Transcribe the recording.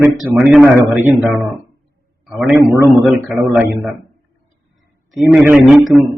பெற்று மனிதனாக வருகின்றானோ அவனே முழு முதல் கடவுளாகின்றான். தீமைகளை நீக்கும்.